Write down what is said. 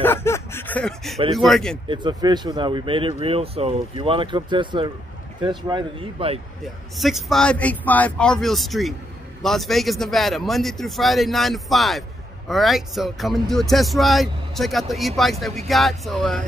But we working. It's official now. We made it real. So if you want to come test ride an e-bike. Yeah. 6585 Arville Street, Las Vegas, Nevada, Monday through Friday, 9 to 5. All right, so come and do a test ride. Check out the e-bikes that we got. So.